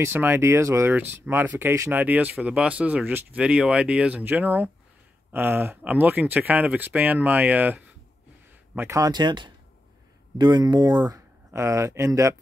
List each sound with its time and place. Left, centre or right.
0.0 s speech: centre